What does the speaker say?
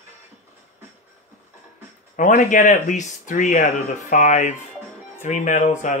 I want to get at least 3 out of the 5, 3 medals out